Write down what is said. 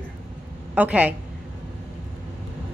Okay.